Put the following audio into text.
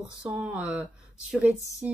Sur Etsy.